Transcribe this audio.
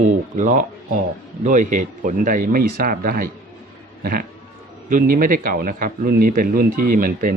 กเลาะออกด้วยเหตุผลใดไม่ทราบได้ นะฮะ รุ่นนี้ไม่ได้เก่านะครับ รุ่นนี้เป็นรุ่นที่มันเป็น